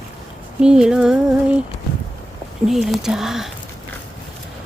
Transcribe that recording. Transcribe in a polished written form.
นี่เลย นี่เลยจ้า